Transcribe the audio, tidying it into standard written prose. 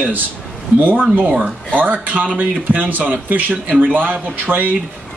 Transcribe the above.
Is more and more, our economy depends on efficient and reliable trade,